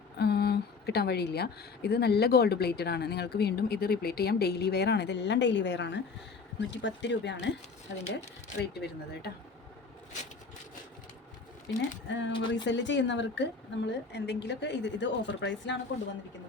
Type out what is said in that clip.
കിട്ടാൻ വഴിയില്ല. ഇത് നല്ല ഗോൾഡ് പ്ലേറ്റഡ് ആണ്. നിങ്ങൾക്ക് വീണ്ടും ഇത് റീപ്ലേറ്റ് ചെയ്യാം. ഡെയിലി വെയർ ആണ്. ഇതെല്ലാം ഡെയിലി വെയർ ആണ്. 110 രൂപയാണ് അതിന്റെ റേറ്റ് വരുന്നത് കേട്ടോ. പിന്നെ റീസെല്ല് ചെയ്യുന്നവർക്ക് നമ്മൾ എന്തെങ്കിലുമൊക്കെ ഇത് ഓഫർ പ്രൈസിലാണ് കൊണ്ടുവന്നിരിക്കുന്നത്.